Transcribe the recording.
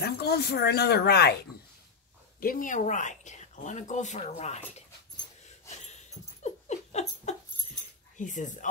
I'm going for another ride. Give me a ride. I want to go for a ride. He says,